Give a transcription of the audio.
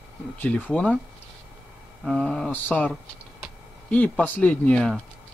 телефона SAR. И последняя.